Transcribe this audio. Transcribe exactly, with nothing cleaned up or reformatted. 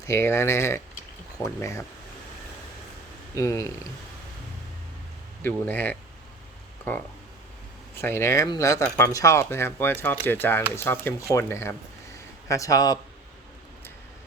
เทแล้วนะฮะคนไหมครับ อืม ดูนะฮะ ก็ ใส่น้ำแล้วแต่ความชอบนะครับ ว่าชอบเจือจางหรือชอบเข้มข้นนะครับ ถ้าชอบ